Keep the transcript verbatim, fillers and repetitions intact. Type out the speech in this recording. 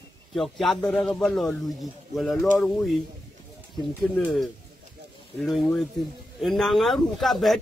Chok chadra ba lo luji wala lor ngui kin kin lo ngwetin nanga ru ka bet.